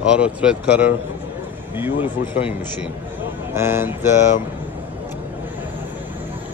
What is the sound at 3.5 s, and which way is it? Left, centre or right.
Speech, centre.